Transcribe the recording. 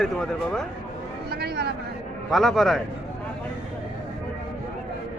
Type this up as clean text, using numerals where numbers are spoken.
তোমাদের বাবা? বালাপাড়ায়।